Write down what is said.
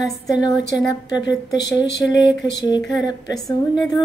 हस्तलोचन प्रभृत शैशिलेख Shekhar Prasoon.